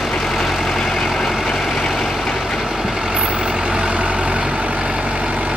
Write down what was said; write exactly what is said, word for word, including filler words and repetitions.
(no speech)